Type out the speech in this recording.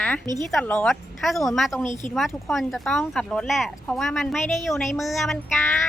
มีที่จอดรถ ถ้าสมมติมาตรงนี้คิดว่าทุกคนจะต้องขับรถแหละ เพราะว่ามันไม่ได้อยู่ในเมืองมันไกล